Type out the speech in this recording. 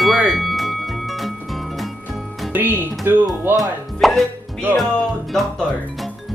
Word. 3, 2, 1. Filipino doctor.